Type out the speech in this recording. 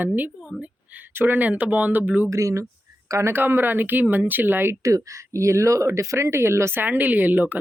అన్నీ బాగున్నాయి. చూడండి ఎంత బాగుందో బ్లూ గ్రీన్. కనకాంబరానికి మంచి light yellow, different yellow, sandal yellow colour.